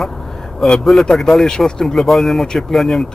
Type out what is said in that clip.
Byle tak dalej szło z tym globalnym ociepleniem,